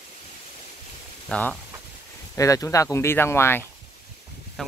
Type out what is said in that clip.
Đó. Bây giờ chúng ta cùng đi ra ngoài.